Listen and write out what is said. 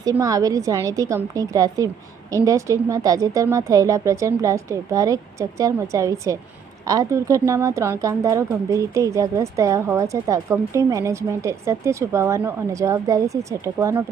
માં આવેલી જાણીતી કંપની ગ્રાસિમ ઇન્ડસ્ટ્રીઝમાં તાજેતરમાં થયેલા પ્રચંડ બ્લાસ્ટે ભારે ચકચાર મચાવી છે. આ દુર્ઘટનામાં ત્રણ કામદારો ગંભીર રીતે ઇજાગ્રસ્ત થયા હોવા છતાં કંપની મેનેજમેન્ટે સત્ય છુપાવવાનો અને જવાબદારીથી છટકવાનો.